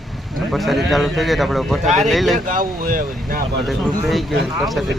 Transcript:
પ્રસાદી ચાલુ થઈ ગઈ તો આપણે પ્રસાદી લઈ લઈ. બધે ગ્રુપ થઈ ગયો, પ્રસાદી.